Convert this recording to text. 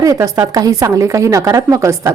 येत असतात, काही चांगले, काही नकारात्मक असतात.